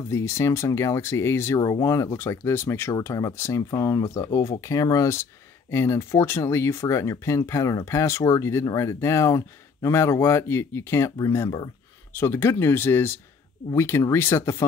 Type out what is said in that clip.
The Samsung Galaxy A01, it looks like this. Make sure we're talking about the same phone with the oval cameras. And unfortunately, you've forgotten your PIN, pattern, or password. You didn't write it down. No matter what, you can't remember. So the good news is we can reset the phone.